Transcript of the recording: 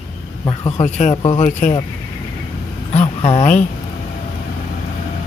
มาค่อยๆแคบค่อยๆแคบ อ้าวหาย